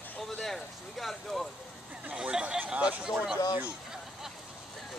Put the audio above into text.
Over there. So we got it going. I'm not worried about Josh. I'm worried about you.